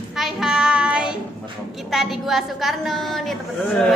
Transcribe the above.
Hai hai, kita di Gua Soekarno nih teman-teman.